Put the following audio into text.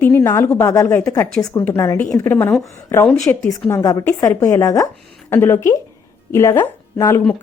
దీన్ని 4 భాగాలుగా అయితే కట్ చేసుకుంటున్నానండి. ఎందుకంటే మనం రౌండ్ షేప్ తీసుకున్నాం కాబట్టి సరిపోయేలాగా అందులోకి ఇలాగా 4